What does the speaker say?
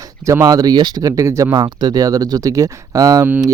ಜಮಾ ಆದರೆ ಎಷ್ಟು ಗಂಟೆಗೆ ಜಮಾ ಆಗ್ತದೆ, ಅದರ ಜೊತೆಗೆ.